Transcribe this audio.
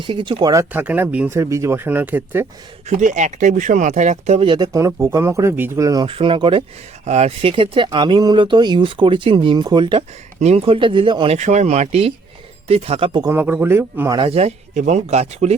বেশি কিছু করার থাকে না বিনসের বীজ বসানোর ক্ষেত্রে, শুধু একটাই বিষয় মাথায় রাখতে হবে যাতে কোনো পোকামাকড়ের বীজগুলো নষ্ট না করে। আর সেক্ষেত্রে আমি মূলত ইউজ করেছি নিমখোলটা। নিমখোলটা দিলে অনেক সময় মাটিতে থাকা পোকামাকড়গুলি মারা যায় এবং গাছগুলি।